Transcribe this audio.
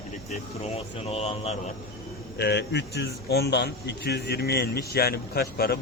Birlikte promosyonu olanlar var. 310'dan 220'ye inmiş. Yani bu kaç para?